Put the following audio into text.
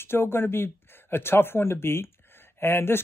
Still going to be a tough one to beat. And this